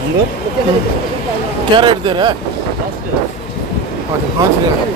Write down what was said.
क्या रेट दे रहा है? अच्छा, 5 रियाल।